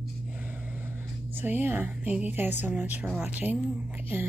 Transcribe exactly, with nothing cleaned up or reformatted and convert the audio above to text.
So yeah, thank you guys so much for watching, and